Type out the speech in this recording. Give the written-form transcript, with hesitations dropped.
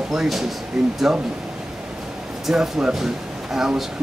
Places in Dublin. Def Leppard, Alice Cooper.